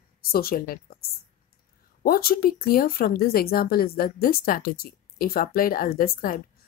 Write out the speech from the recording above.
social networks. What should be clear from this example is that this strategy, if applied as described,